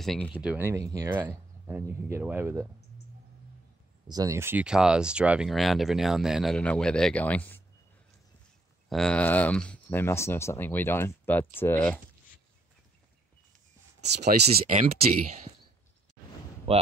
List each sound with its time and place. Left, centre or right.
0.0 s speech: centre
4.1 s speech: centre
8.8 s speech: centre
14.4 s speech: right
16.7 s speech: right